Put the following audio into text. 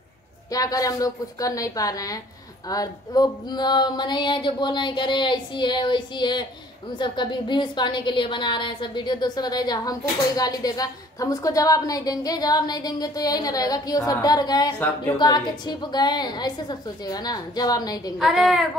क्या करें, हम लोग कुछ कर नहीं पा रहे हैं। और वो मने है जो बोल रहे हैं करे ऐसी है वैसी है, हम सब कभी व्यूज पाने के लिए बना रहे हैं सब वीडियो। दोस्तों बताइए, जब हमको कोई गाली देगा तो हम उसको जवाब नहीं देंगे, जवाब नहीं देंगे तो यही ना रहेगा कि वो सब डर गए, लुका के छिप गए, ऐसे सब सोचेगा ना, जवाब नहीं देंगे। अरे।